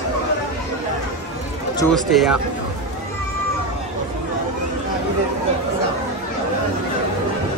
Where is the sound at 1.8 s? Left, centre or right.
Centre.